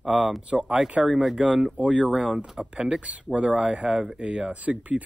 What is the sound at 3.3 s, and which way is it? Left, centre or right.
Speech, right.